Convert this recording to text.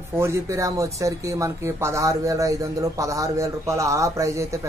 4 GB RAM వచ్చేసరికి మనకి 16,500, 16,000 రూపాయలు అలా ప్రైస్ అయితే.